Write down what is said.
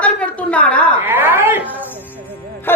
పెడుతున్నాడా?